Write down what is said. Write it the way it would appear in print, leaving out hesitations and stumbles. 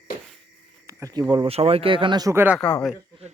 আর কি বলবো, সবাইকে এখানে সুখে রাখা হয়।